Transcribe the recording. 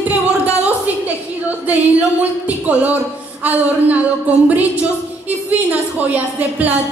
Entre bordados y tejidos de hilo multicolor, adornado con brichos y finas joyas de plata.